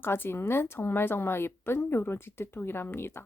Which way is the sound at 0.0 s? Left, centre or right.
Left.